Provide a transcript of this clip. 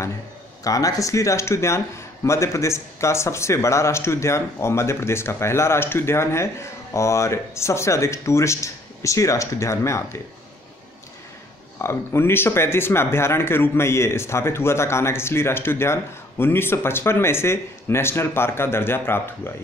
है। कान्हा किसली राष्ट्रीय उद्यान मध्य प्रदेश का सबसे बड़ा राष्ट्रीय उद्यान और मध्य प्रदेश का पहला राष्ट्रीय उद्यान है और सबसे अधिक टूरिस्ट इसी राष्ट्रीय उद्यान में आते हैं। 1935 में अभ्यारण्य के रूप में ये स्थापित हुआ था कान्हा किसली राष्ट्रीय उद्यान। 1955 में इसे नेशनल पार्क का दर्जा प्राप्त हुआ।